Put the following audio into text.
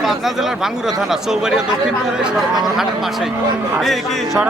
পাবনা জেলার ভাঙ্গুড়া থানা, চৌবাড়িয়া দক্ষিণ পাড়ায় শরৎনগর হাটের পাশেই। কি?